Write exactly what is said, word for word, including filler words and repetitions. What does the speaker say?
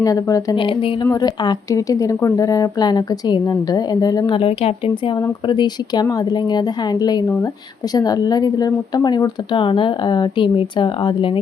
പിന്നെ അതുപോലെ തന്നെ എന്തെങ്കിലും ഒരു ആക്ടിവിറ്റി എന്തെങ്കിലും കൊണ്ടുവരാൻ പ്ലാനൊക്കെ ചെയ്യുന്നുണ്ട്. എന്തായാലും നല്ലൊരു ക്യാപ്റ്റൻസി ആവാൻ നമുക്ക് പ്രതീക്ഷിക്കാം, ആദില എങ്ങനെ അത് ഹാൻഡിൽ ചെയ്യുന്നു. പക്ഷേ നല്ല രീതിയിലൊരു മുട്ടൻ പണി കൊടുത്തിട്ടാണ് ടീംമേറ്റ്സ് ആദിലേനെ.